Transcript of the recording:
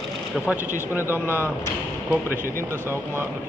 Că face ce îi spune doamna copreședintă sau acum, nu știu.